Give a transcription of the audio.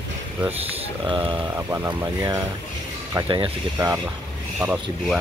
Terus apa namanya, kacanya sekitar 400 ribuan.